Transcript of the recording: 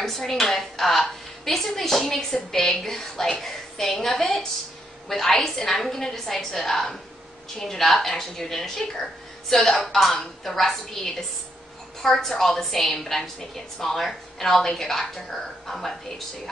I'm starting with, basically she makes a big like thing of it with ice, and I'm going to decide to change it up and actually do it in a shaker. So the recipe, this parts are all the same, but I'm just making it smaller, and I'll link it back to her webpage so you